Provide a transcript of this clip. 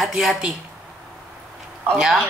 Hati-hati. Oh, ya.